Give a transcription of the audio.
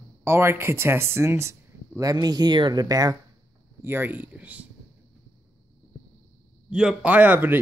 Alright, contestants, let me hear it about your ears. Yep, I have an